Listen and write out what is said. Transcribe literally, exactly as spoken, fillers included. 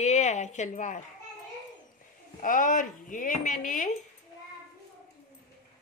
ये है शलवार। और ये मैंने।